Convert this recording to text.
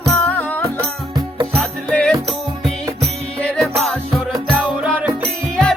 মালা। সাজলে তুমি বিয়ের বাসর, দেওরার বিয়ের।